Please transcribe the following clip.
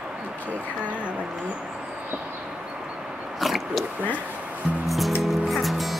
โอเคค่ะวันนี้ ปลูกนะ ค่ะ